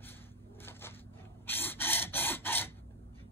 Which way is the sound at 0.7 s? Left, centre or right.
Centre.